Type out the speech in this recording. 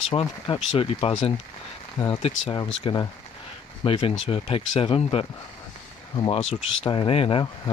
One absolutely buzzing. I did say I was going to move into a peg 7, but I might as well just stay in here now.